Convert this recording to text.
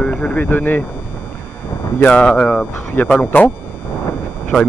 Je lui ai donné il y a pas longtemps. J'aurais